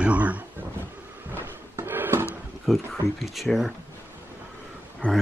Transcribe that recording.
Arm. Good creepy chair. All right.